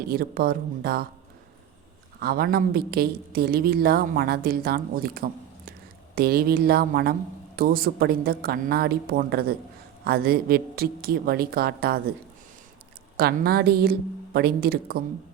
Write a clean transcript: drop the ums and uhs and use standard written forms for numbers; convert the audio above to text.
இருப்பவர் உண்டா? அவநம்பிக்கை தெளிவில்லா மனதில்தான் உதிக்கும். தெளிவில்லா மனம் தூசு படிந்த கண்ணாடி போன்றது. அது வெற்றிக்கு வழி காட்டாது. கண்ணாடியில் படிந்திருக்கும்.